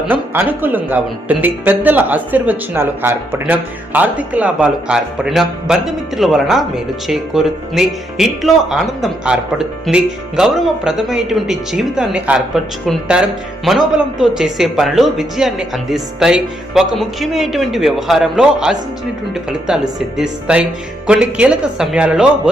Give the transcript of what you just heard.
అనుకూలంగా ఉంటుంది. పెద్దల ఆశీర్వచనాలు ఏర్పడిన, ఆర్థిక లాభాలు ఏర్పడిన, బంధుమిత్రుల వలన మేలు చేకూరుతుంది. ఇంట్లో ఆనందం ఏర్పడుతుంది. గౌరవప్రదమైనటువంటి జీవితాన్ని ఏర్పరచుకుంటారు. మనోబలంతో చేసే పనులు విజయాన్ని అందిస్తాయి. ఒక ముఖ్యమైనటువంటి వ్యవహారంలో ఆశించినటువంటి ఫలితాలు సిద్ధిస్తాయి. కొన్ని కీలక సమయాలలో.